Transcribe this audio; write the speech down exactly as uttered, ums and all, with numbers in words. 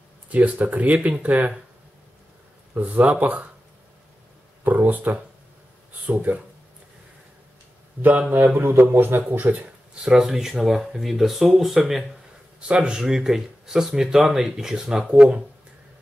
Тесто крепенькое, запах просто супер. Данное блюдо можно кушать с различного вида соусами, с аджикой, со сметаной и чесноком.